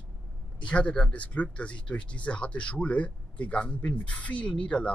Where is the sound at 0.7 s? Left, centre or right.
Left.